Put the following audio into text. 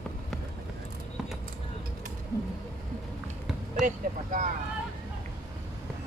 Preste para acá.